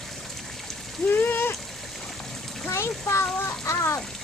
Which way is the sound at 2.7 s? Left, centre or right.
Left.